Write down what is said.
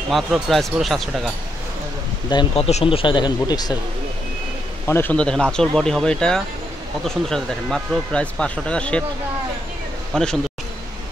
মাত্র প্রাইস পড়ে 700 টাকা। দেখেন কত সুন্দর শাড়ি, দেখেন বুটিক্সের অনেক সুন্দর। দেখেন আঁচল বডি হবে এটা, কত সুন্দর শাড়ি দেখেন, মাত্র প্রাইস 500 টাকা সেট, অনেক সুন্দর।